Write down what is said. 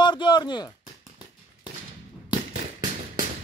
Дерни!